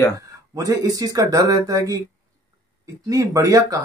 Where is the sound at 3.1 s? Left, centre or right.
Right.